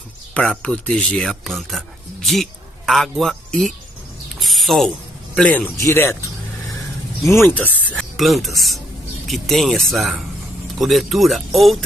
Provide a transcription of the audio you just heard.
Para proteger a planta de água e sol pleno, direto. Muitas plantas que têm essa cobertura,